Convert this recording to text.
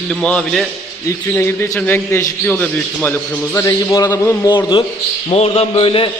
Mavili ilk tüyüne girdiği için renk değişikliği oluyor büyük ihtimalle kuşumuzda. Rengi bu arada bunun mordu. Mordan böyle.